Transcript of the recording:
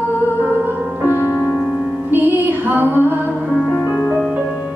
你好啊。